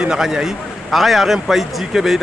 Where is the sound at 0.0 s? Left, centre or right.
Centre.